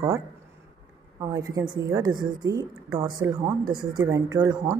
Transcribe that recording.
Cord. If you can see here, this is the dorsal horn, this is the ventral horn.